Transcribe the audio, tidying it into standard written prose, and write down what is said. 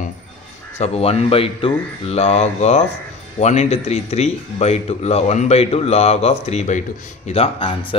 So அப்போ 1 by 2 log of 1 into 3 3 by 2, 1 by 2 log of 3 by 2. இதுதான் answer.